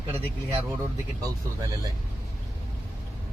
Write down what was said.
इकडे देखील ह्या रोडवर देखील पाऊस सुरू झालेला आहे.